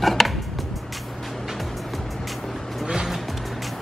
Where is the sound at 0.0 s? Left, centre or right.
Centre.